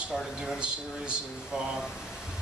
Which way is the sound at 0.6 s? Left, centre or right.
Centre.